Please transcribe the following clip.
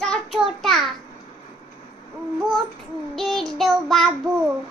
छोटा। बूट दे दो बाबू।